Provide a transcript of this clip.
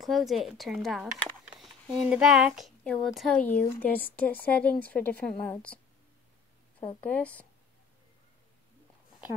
Close it, it turns off. And in the back, it will tell you there's settings for different modes. Focus.